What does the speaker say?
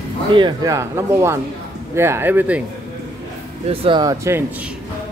Here, yeah, number one. Yeah, everything is change.